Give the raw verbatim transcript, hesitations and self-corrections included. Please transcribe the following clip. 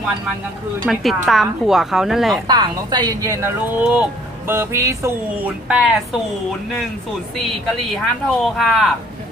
วันมันกลางคืน มันติดตามผัวเขานั่นแหละ ต้องต่างต้องใจเย็นๆนะลูก เบอร์พี่ศูนย์แปดศูนย์หนึ่งศูนย์สี่กะหรี่ห้ามโทรค่ะ